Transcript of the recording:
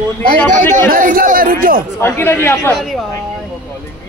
भाई रुक जाओ, भाई रुक जाओ। अंकिता जी यहाँ पर।